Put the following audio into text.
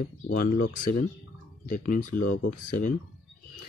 1 log 7, that means log of 7.